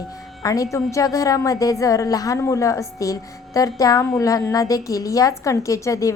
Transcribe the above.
आणि तुमच्या घरामध्ये जर लहान मुलं असतील तर त्या मुलांना देखील याच कणकेच्या.